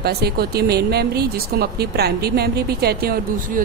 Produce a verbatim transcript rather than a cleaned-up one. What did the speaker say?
पास एक होती है मेन मेमोरी, जिसको हम अपनी प्राइमरी मेमोरी भी कहते हैं, और दूसरी।